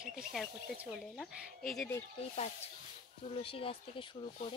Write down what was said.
সাথে শেয়ার করতে চলে এলাম। এই যে দেখতেই পাচ্ছ, তুলসী গাছ থেকে শুরু করে।